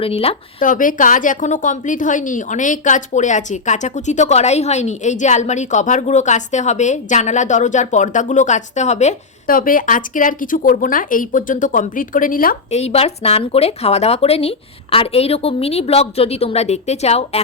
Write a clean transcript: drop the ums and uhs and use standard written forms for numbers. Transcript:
নিলাম। তবে কাজ এখনও কমপ্লিট হয়নি, অনেক কাজ পড়ে আছে, কাচাকুচি তো করাই হয়নি। এই যে আলমারির কভারগুলো কাচতে হবে, জানালা দরজার পর্দাগুলো কাচতে হবে। তবে আজকের আর কিছু করব না, এই পর্যন্ত কমপ্লিট করে নিলাম। এইবার স্নান করে খাওয়া দাওয়া করে নিই। আর এইরকম মিনি ব্লগ যদি তোমরা দেখতে চাও,